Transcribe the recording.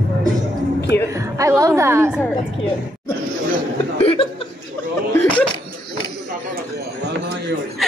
Cute. I love that. That's cute.